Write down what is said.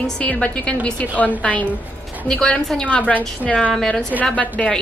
Sale, but you can visit on time. Hindi ko alam saan yung mga branch nila meron sila, but they are